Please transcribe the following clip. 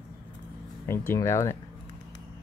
จริงๆแล้วเนี่ย